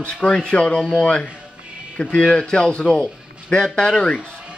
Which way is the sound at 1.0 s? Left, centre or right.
Left.